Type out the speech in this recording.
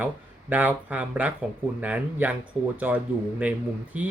ว ดาวความรักของคุณนั้นยังโคจรอยู่ในมุมที่